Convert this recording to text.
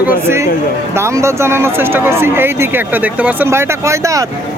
করছি, দাম দর জানানোর চেষ্টা করছি। এই দিকে একটা দেখতে পাচ্ছেন ভাই, এটা কয় দাঁত?